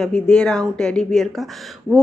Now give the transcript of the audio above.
अभी दे रहा हूँ टेडी बियर का, वो।